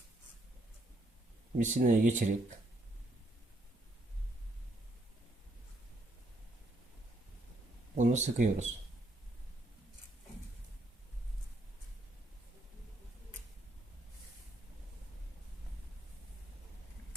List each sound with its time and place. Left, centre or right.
1.5 s speech: right
7.9 s speech: right